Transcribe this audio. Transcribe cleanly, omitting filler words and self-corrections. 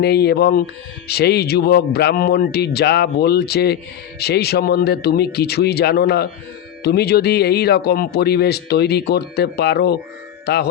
নেই এবং সেই যুবক ব্রাহ্মণটি যা বলছে সেই সম্বন্ধে তুমি কিছুই জানো না। তুমি যদি এই রকম পরিবেশ তৈরি করতে পারো, তাহলে।